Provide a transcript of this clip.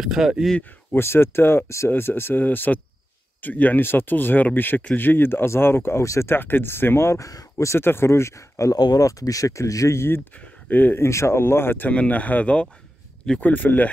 وقائي، يعني ستزهر بشكل جيد أزهارك أو ستعقد الثمار وستخرج الأوراق بشكل جيد إن شاء الله. أتمنى هذا لكل فلاح.